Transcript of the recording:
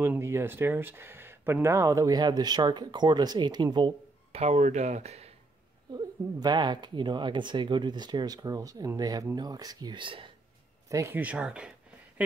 The stairs. But now that we have the Shark cordless 18-volt powered vac, you know, I can say, go do the stairs, girls, and they have no excuse. Thank you, Shark. Hey.